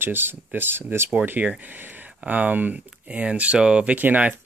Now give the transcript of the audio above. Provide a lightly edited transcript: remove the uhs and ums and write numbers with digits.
Is this board here. And so Vicky and I